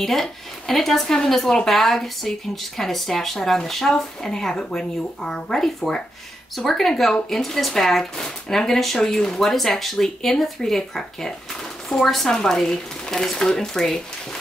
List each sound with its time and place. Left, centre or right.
0.0 s speech: centre
5.2 s speech: centre